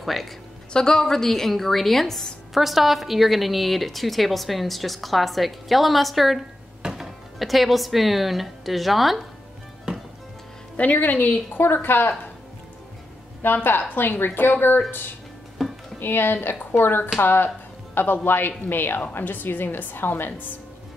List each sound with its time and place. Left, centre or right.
0.0 s a woman's voice: centre
0.7 s a woman's voice: centre
10.8 s a woman's voice: left
11.6 s a woman's voice: left
13.4 s a woman's voice: left
15.6 s music: centre
16.0 s a woman's voice: left